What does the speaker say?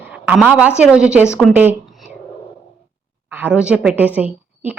అమావాస్య రోజు చేసుకుంటే ఆ రోజే పెట్టేసేయ్.